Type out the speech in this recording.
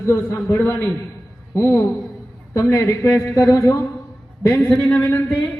સાંભળવાની હું તમને રિક્વેસ્ટ કરું છું. બેનશ્રીને વિનંતી.